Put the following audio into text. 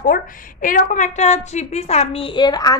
এরকম একটা three piece আমি এর